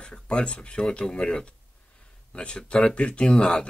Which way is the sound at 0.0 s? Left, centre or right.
Centre.